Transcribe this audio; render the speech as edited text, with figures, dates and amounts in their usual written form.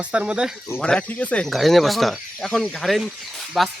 বস্তার মধ্যে ভরা, ঠিক আছে? ঘাড়ে বস্তা। এখন ঘাড়েন বাস।